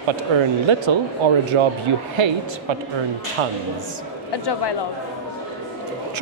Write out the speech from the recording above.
But earn little, or a job you hate but earn tons? A job I love.